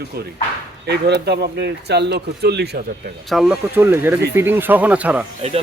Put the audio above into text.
করি। এই ঘরের দাম আপনার 4,40,000 টাকা। 4,40,000। এটা কি ফিটিং সহ না ছাড়া? এটা।